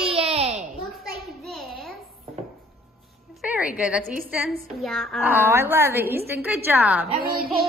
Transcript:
Looks like this. Very good. That's Easton's? Yeah. Oh, I love it, Easton. Good job. I really do.